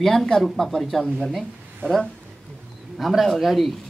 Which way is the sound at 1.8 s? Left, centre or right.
Right.